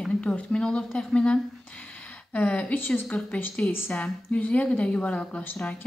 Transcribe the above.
Yəni 4000 olur təxminən. 345-də isə yüzlüyə qədər yuvarlaqlaşdırarkən